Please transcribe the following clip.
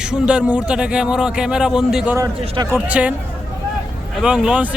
সুন্দর মুহূর্তটাকে ক্যামেরা বন্দি করার চেষ্টা করছেন এবং লঞ্চ।